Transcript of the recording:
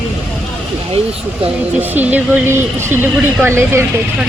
যে শিলিগুড়ি কলেজের পেছন।